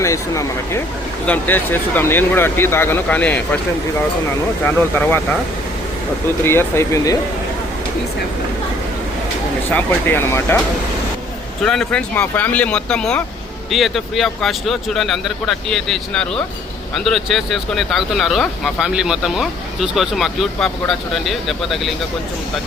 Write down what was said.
ఇస్తున్నాం మనకి. చూద్దాం, టేస్ట్ చేస్తాం. నేను కూడా టీ తాగను, కానీ first time tea తాగుతున్నాను చాలా రోజుల తర్వాత. 2-3 ఇయర్స్ అయిపోయింది. షాంపల్ టీ అనమాట. చూడండి ఫ్రెండ్స్, మా ఫ్యామిలీ మొత్తము టీ అయితే free of cost. చూడండి, అందరికి కూడా టీ అయితే ఇచ్చినారు. అందరూ చేసుకొని తాగుతున్నారు మా ఫ్యామిలీ మొత్తము. చూసుకోవచ్చు. మా క్యూట్ పాప కూడా చూడండి, దెబ్బ తగిలి ఇంకా కొంచెం.